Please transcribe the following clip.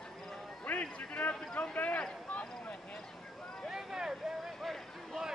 Wings, you're gonna have to come back. Get in there, Derek.